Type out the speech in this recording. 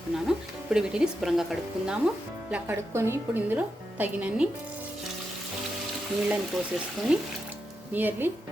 ఇప్పుడు వీటిని శుభ్రంగా కడుక్కుందాము. ఇలా కడుక్కొని ఇప్పుడు ఇందులో తగినన్ని నీళ్ళని పోసేసుకొని నియర్లీ